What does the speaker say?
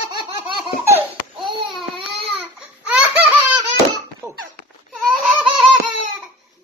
(no speech)